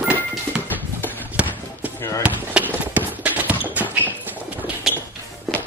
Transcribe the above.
You all right?